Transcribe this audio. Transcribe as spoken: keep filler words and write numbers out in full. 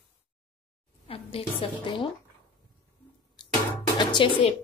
आप देख सकते हो अच्छे से।